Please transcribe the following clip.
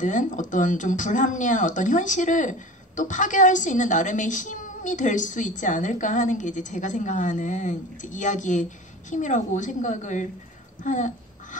어떤 좀 불합리한 어떤 현실을 또 파괴할 수 있는 나름의 힘이 될 수 있지 않을까 하는 게 이제 제가 생각하는 이제 이야기의 힘이라고 생각을.